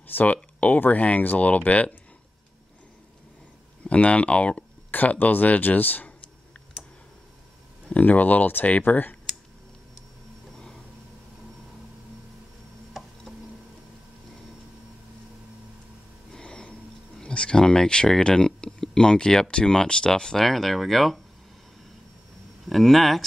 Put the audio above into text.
so it overhangs a little bit. And then I'll cut those edges into a little taper. Just kind of make sure you didn't monkey up too much stuff there. There we go. And next,